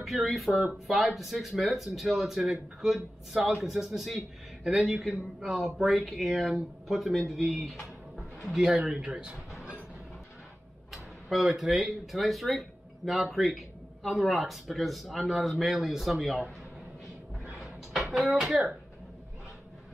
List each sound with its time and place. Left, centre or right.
0.0 s a man's voice: centre
8.5 s a man's voice: centre
10.9 s speech: centre
17.5 s a sound: centre